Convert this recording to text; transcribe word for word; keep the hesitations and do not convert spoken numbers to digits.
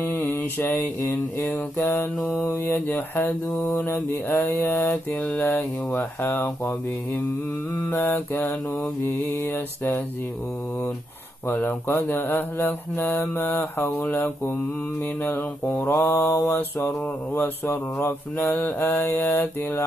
شيء إذ كانوا يجحدون بآيات الله وحاق بهم ما كانوا به يستهزئون. ولقد أهلكنا ما حولكم من القرى وصرفنا الآيات.